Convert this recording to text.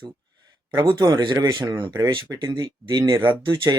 ప్రభుత్వం రిజర్వేషన్లను ప్రవేశపెట్టింది. దీన్ని రద్దు చేయ.